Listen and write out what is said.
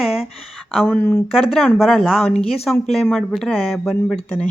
ಅವ್ನು ಕರೆದ್ರೆ ಅವ್ನು ಬರಲ್ಲ, ಅವ್ನಿಗೆ ಈ ಸಾಂಗ್ ಪ್ಲೇ ಮಾಡಿಬಿಟ್ರೆ ಬಂದುಬಿಡ್ತಾನೆ.